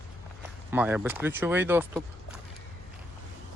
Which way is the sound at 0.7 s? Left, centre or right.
Centre.